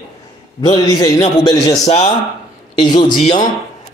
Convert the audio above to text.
Blondedy Ferdinand pou bèl jès sa, e jodi an.